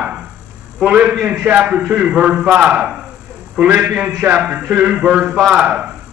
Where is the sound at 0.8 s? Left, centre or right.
Centre.